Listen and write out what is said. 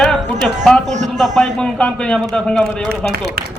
पुढचे 5 वर्ष तुमचा पाईप म्हणून काम करेन या मतदारसंघामध्ये, एवढं सांगतो.